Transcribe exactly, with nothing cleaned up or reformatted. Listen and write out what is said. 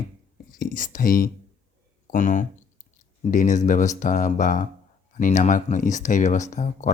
একটি স্থায়ী কোনো ড্রেনেজ ব্যবস্থা বা পানি নামার কোনো স্থায়ী ব্যবস্থা করা।